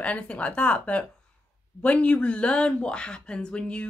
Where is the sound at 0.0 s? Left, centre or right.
Left.